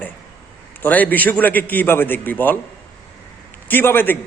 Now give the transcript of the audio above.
তোরা এই বিষয়গুলোকে কিভাবে দেখবি বল, কিভাবে দেখবি?